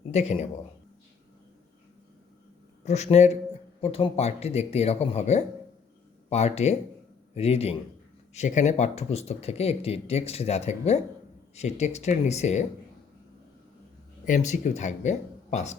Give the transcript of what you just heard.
দেখে নেব। প্রশ্নের প্রথম পার্টটি দেখতে এরকম হবে। পার্ট এ, রিডিং। সেখানে পাঠ্যপুস্তক থেকে একটি টেক্সট দেওয়া থাকবে। সেই টেক্সটের নিচে এমসিকিউ থাকবে 5টি।